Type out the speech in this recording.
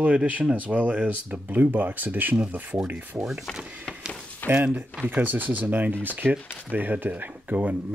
Edition as well as the blue box edition of the 40 Ford. And because this is a 90s kit, they had to go and